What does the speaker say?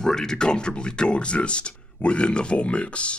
Ready to comfortably coexist within the Vulmix.